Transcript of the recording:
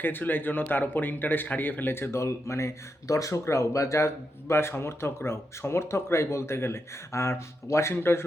খেয়েছিল, এই জন্য তার উপর ইন্টারেস্ট হারিয়ে ফেলেছে দল, মানে দর্শকরাও বা সমর্থকরাই বলতে গেলে। আর ওয়াশিংটন।